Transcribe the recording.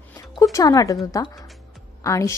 खूप छान वाटत होता. आणि.